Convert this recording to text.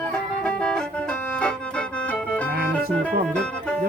มาในสู่กล้องเยอะ